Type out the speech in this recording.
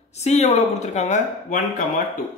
C எவ்வளோ கொடுத்துருக்காங்க? 1, 2.